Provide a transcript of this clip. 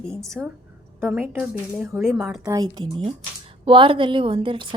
Beans, tomato ಬೇಳೆ ಹುಳಿ ಮಾಡ್ತಾ ಇದ್ದೀನಿ. ವಾರದಲ್ಲಿ ಒಂದೆರಡು ಸಲ.